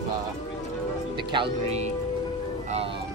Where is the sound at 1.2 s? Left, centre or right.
Centre.